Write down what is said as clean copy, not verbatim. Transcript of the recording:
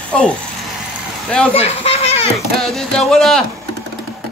Oh, that was a trick. There's our winner.